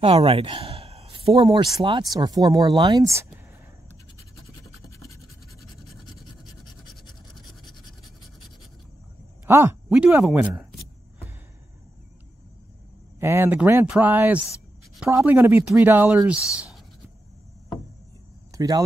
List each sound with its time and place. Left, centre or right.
0.0 s speech: right
4.9 s scratch: centre
7.6 s scratch: centre
9.5 s a sound: centre
13.2 s speech: centre
18.5 s speech: centre